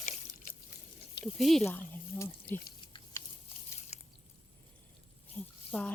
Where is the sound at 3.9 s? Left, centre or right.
Left.